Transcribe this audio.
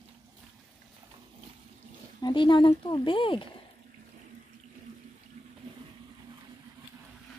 Ang linaw ng tubig.